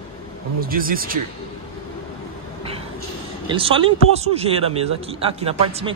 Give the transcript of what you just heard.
Vamos desistir. Ele só limpou a sujeira mesmo aqui na parte de cima.